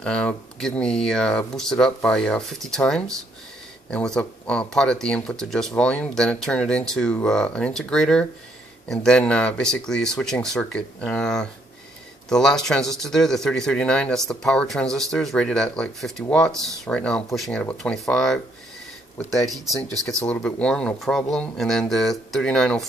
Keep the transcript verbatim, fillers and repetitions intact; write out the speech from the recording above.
Uh, give me uh, boost it up by uh, fifty times, and with a uh, pot at the input to adjust volume. Then I turn it into uh, an integrator, and then uh, basically a switching circuit. Uh, the last transistor there, the thirty thirty-nine, that's the power transistors, rated at like fifty watts. Right now I'm pushing at about twenty-five. With that heatsink, just gets a little bit warm, no problem. And then the thirty-nine oh